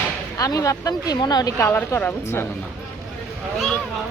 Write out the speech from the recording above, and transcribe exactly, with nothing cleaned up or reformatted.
আমি ভাবতাম কি মনে হয় কালার করা, বুঝছো? না না না।